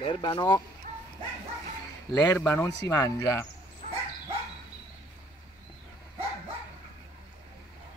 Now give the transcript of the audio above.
L'erba no. L'erba non si mangia.